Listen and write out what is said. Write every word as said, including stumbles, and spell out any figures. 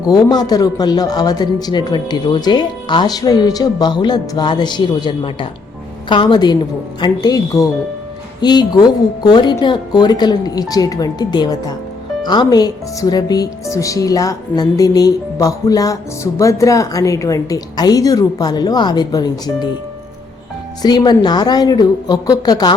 గోమాత రూపంలో అవతరించినటువంటి రోజే ఆశ్వయుజ బహుళ ద్వాదశి రోజన్నమాట. కామధేనువు అంటే గోవు. ఈ గోవు కోరిన కోరికలను ఇచ్చేటువంటి దేవత. ఆమె సురభి, సుశీల, నందిని, బహుళ, సుభద్ర అనేటువంటి ఐదు రూపాలలో ఆవిర్భవించింది. శ్రీమన్నారాయణుడు ఒక్కొక్క కామ.